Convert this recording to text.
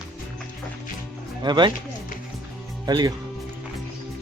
હે ભાઈ, હલ્યો.